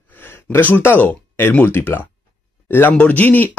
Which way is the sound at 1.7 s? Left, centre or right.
Left.